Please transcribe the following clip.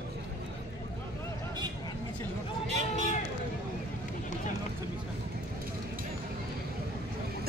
মিশেল লড়ছে, মিশেল লড়ছে, মিশেল।